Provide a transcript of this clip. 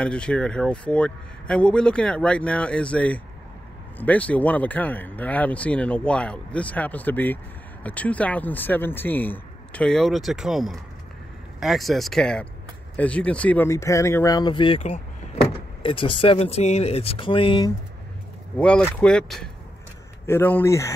Managers here at Harold Ford, and what we're looking at right now is basically a one of a kind that I haven't seen in a while. This happens to be a 2017 Toyota Tacoma Access Cab. As you can see by me panning around the vehicle, it's a 17, it's clean, well equipped. It only